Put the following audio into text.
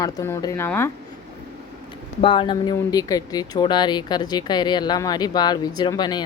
ಮಾಡ್ತೀವಿ ನೋಡ್ರಿ ನಾವು. ಭಾಳ ನಮೂನಿ ಉಂಡೆ ಕಟ್ಟಿ, ಚೂಡಾ ರೀ, ಕರ್ಜಿಕಾಯಿ ರೀ ಎಲ್ಲ ಮಾಡಿ ಭಾಳ ವಿಜೃಂಭಣೆ.